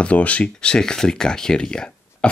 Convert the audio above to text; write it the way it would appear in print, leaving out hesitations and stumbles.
δώσει σε εχθρικά χέρια.